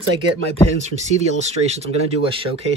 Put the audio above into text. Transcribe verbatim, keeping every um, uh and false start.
I get my pins from See the Illustrations, I'm going to do a showcase.